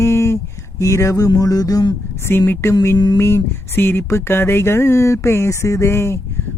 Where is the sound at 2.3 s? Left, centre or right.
Left.